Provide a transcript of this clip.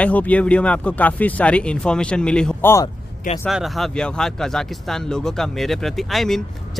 I hope ये video में आपको काफ़ी सारी इन्फॉर्मेशन मिली हो और कैसा रहा व्यवहार कजाकिस्तान लोगों का मेरे प्रति, I mean.